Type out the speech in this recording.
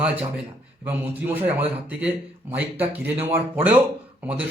যাবে না। এবং মন্ত্রীমশাই আমাদের হাত থেকে মাইকটা কেড়ে নেওয়ার পরেও আমাদের।